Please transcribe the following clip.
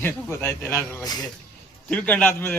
ಏನು ಗೊತ್ತಾಯ್ತಿಲ್ಲ ಅದ್ರ ಬಗ್ಗೆ. ತಿಳ್ಕೊಂಡಾದ್ಮೇಲೆ.